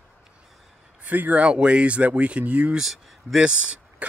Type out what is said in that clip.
Figure out ways that we can use this